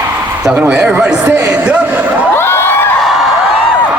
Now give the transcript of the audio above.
자, 그러면 everybody stand up!